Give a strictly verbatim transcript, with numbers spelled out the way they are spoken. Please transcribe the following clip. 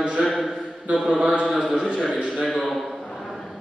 Grzechów doprowadzi nas do życia wiecznego.